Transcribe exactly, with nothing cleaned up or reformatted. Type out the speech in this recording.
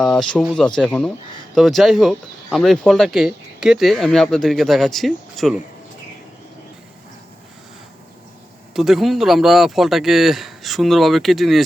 সবুজ আছে এখনও। তবে যাই হোক, আমরা এই ফলটাকে কেটে আমি আপনাদেরকে দেখাচ্ছি, চলুন। তো দেখুন বন্ধুরা, আমরা ফলটাকে সুন্দরভাবে কেটে নিয়েছি।